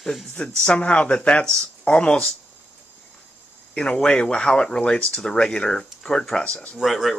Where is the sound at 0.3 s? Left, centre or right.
Left.